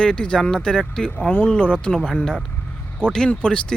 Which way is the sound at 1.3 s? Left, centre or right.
Left.